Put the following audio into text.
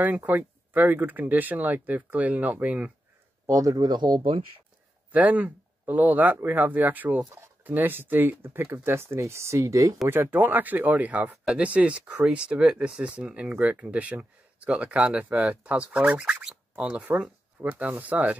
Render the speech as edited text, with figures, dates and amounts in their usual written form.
In quite very good condition, like they've clearly not been bothered with a whole bunch. Then below that we have the actual Tenacious D, The Pick of Destiny CD, which I don't actually already have. This is creased a bit, this isn't in great condition. It's got the kind of TasFoil on the front. We've got down the side.